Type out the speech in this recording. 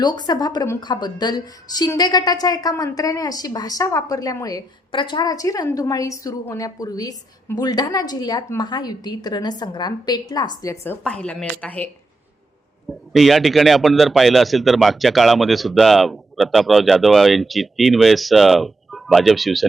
लोकसभा प्रमुखाबद्दल शिंदे गटाच्या एका मंत्र्याने अशी भाषा वापरल्यामुळे प्रचाराची रणधुमाळी सुरू होण्यापूर्वीच बुलढाणा जिल्ह्यात महायुतीत रणसंग्राम पेटला असल्याचं पाहायला मिळत आहे. या ठिकाणी आपण जर पाहिलं असेल तर मागच्या काळामध्ये सुद्धा प्रतापराव जाधव यांची 3 वेळेस भाजप शिवसेना.